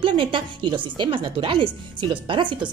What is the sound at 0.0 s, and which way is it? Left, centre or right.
A woman's voice, centre.